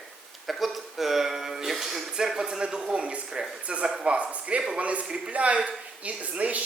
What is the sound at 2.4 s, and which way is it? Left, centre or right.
A woman's voice, right.